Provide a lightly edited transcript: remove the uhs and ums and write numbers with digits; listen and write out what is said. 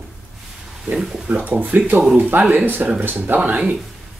Bien, los conflictos grupales se representaban ahí.